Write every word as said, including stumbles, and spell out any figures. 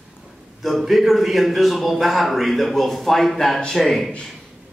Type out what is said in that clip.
The bigger the invisible battery that will fight that change.